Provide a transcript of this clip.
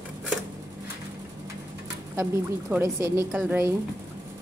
अभी भी थोड़े से निकल रहे हैं।